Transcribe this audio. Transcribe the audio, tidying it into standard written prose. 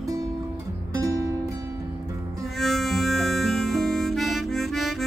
(no speech)